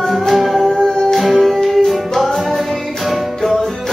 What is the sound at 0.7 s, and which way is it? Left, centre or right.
Music, centre.